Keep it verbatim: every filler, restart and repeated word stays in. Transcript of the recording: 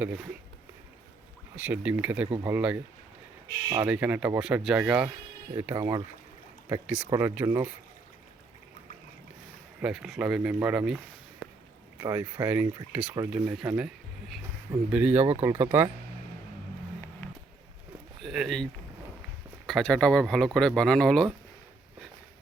দেখুন, হাঁসের ডিম খেতে খুব ভালো লাগে। আর এখানে একটা বসার জায়গা, এটা আমার প্র্যাকটিস করার জন্য। রাইফেল ক্লাবের মেম্বার আমি, তাই ফায়ারিং প্র্যাকটিস করার জন্য এখানে। বেরিয়ে যাব কলকাতায়। এই খাঁচাটা আবার ভালো করে বানানো হলো।